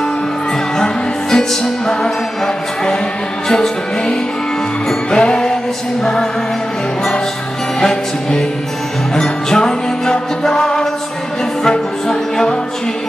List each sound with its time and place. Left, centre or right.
0.7 s music: centre
7.8 s music: centre